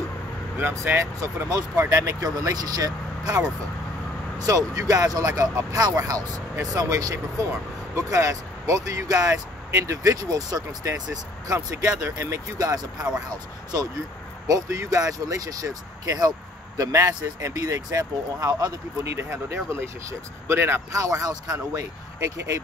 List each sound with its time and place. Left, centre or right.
0.8 s speech: right
1.5 s speech: right
14.5 s speech: right
19.5 s speech: right
20.9 s speech: right